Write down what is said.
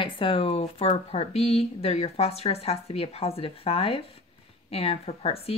So for part B, your phosphorus has to be a positive 5. And for part C,